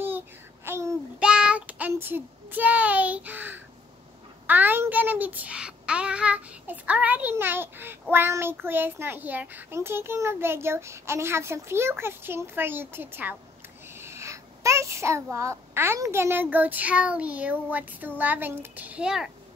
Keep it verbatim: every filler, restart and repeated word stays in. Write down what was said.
I'm back, and today I'm gonna be, t- I have, it's already night while my kuya is not here. I'm taking a video and I have some few questions for you to tell. First of all, I'm gonna go tell you what's the love and care.